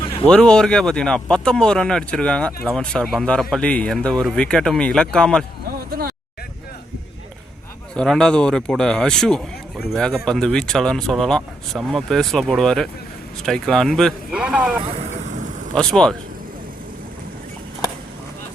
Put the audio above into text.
ஒரு ஓவருக்கே பார்த்தீங்கன்னா 19 ரன் அடிச்சிருக்காங்க 11 ஸ்டார் பந்தாரப்பள்ளி, எந்த ஒரு விக்கெட்டும் இழக்காமல். ஸோ ரெண்டாவது ஓவரை போட அஷு, ஒரு வேக பந்து வீச்சாளர்னு சொல்லலாம். செம்ம பேஸில் போடுவார். ஸ்ட்ரைக்கில் அன்பு. First ball.